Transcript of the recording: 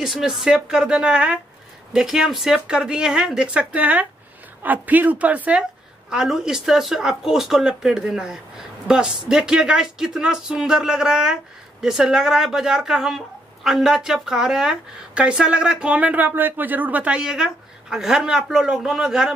इसमें सेव कर देना है। देखिए हम सेव कर दिए हैं, देख सकते हैं। और फिर ऊपर से आलू इस तरह से आपको उसको लपेट देना है। बस देखिए गाइस कितना सुंदर लग रहा है, जैसे लग रहा है बाजार का हम अंडा चप खा रहे हैं। कैसा लग रहा है कमेंट में आप लोग एक बार जरूर बताइएगा। और घर में आप लोग लॉकडाउन में घर।